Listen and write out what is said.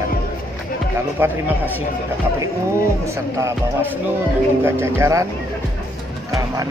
Tak lupa terima kasih kepada KPU beserta Bawaslu dan juga jajaran keamanan.